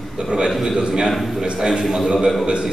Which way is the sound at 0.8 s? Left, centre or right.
Right.